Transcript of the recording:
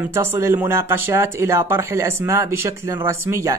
تصل المناقشات إلى طرح الأسماء بشكل رسمي.